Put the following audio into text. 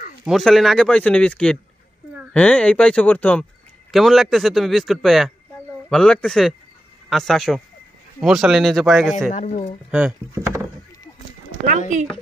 মুরসালিন আগে পাইছো নি বিস্কিট? হ্যাঁ, এই পাইছো প্রথম। কেমন লাগতেছে তুমি বিস্কুট পাইয়া? ভালো লাগতেছে? আচ্ছা আসো, মুরসালিন এই যে পাইয়া গেছে। হ্যাঁ, নাম কি?